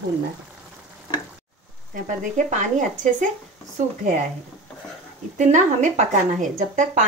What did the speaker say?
भूनना है। यहाँ पर देखिए पानी अच्छे से सूख गया है। इतना हमें पकाना है, जब तक।